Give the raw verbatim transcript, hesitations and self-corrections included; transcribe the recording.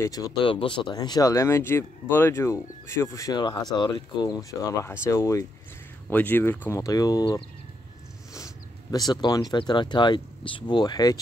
شوف الطيور بالسطح. ان شاء الله لما نجيب برج وشوفوا شنو راح أصور لكم وشلون راح أسوي وأجيب لكم طيور. بس أعطوني فترة هاي أسبوع هيك.